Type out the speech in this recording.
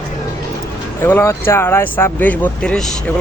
এগুলো হচ্ছে 2.5, 26, 32। এগুলো।